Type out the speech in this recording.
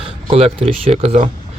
В колекторі, що я казав.